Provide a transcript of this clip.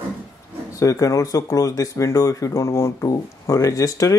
So you can also close this window if you don't want to register it.